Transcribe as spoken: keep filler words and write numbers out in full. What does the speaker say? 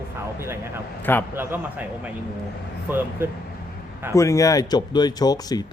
เขาพี่อะไรเงี้ยครับ ครับ เราก็มาใส่ Old Man Emu firm ขึ้นครับ พูดง่ายๆจบด้วยโช้คสี่